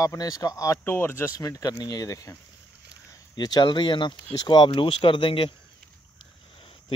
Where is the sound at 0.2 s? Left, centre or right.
Left.